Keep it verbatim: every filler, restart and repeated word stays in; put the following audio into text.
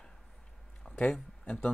Ok, entonces.